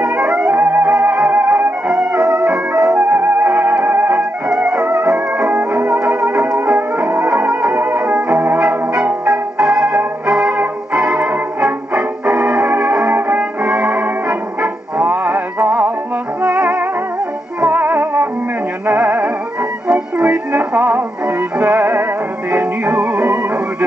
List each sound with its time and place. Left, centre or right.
0.0 s music: centre
0.5 s music: right
1.9 s music: centre
2.9 s music: right
5.0 s music: centre
8.5 s music: centre
17.6 s music: right